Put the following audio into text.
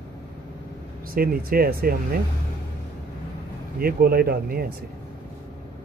से नीचे ऐसे हमने ये गोलाई डालनी है ऐसे।